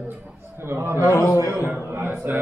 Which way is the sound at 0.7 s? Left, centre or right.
Right.